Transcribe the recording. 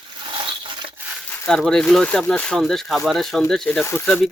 তারপরে এগুলো হচ্ছে আপনার সন্দেশ, খাবারের সন্দেশ, এটা খুচরা বিক্রি।